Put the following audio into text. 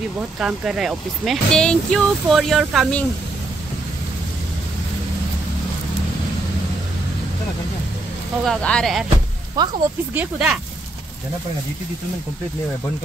भी बहुत काम कर रहा है ऑफिस में। Thank you for your coming. होगा, होगा, आ रहे, आ रहे। Hoka office ge kuda. जाना पड़ेगा, GP settlement complete नहीं हुआ है, बंद।